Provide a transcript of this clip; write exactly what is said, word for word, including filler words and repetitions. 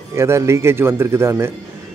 ஏதாவது லீக்கேஜ் வந்திருக்குதான்னு.